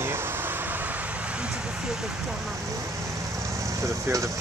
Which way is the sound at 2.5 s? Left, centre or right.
Right.